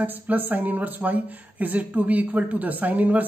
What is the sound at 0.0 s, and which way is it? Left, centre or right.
Speech, right.